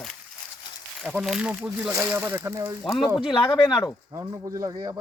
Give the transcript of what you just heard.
এখন অন্য পুঁজি লাগাই আবার এখানে ওই অন্য পুঁজি লাগাবেন আরো? হ্যাঁ, অন্য পুঁজি লাগাই আবার।